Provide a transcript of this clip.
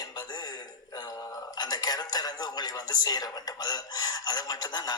என்பது அந்த கருத்தரங்கு உங்களை வந்து சேர வேண்டும். அதை மட்டும்தான் நான்.